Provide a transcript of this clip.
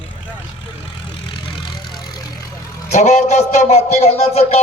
जबरदस्त माती घालण्याचं काम.